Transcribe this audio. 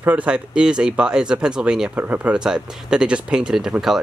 Prototype is a Pennsylvania prototype that they just painted in different colors.